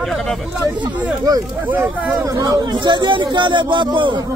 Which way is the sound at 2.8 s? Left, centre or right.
Right.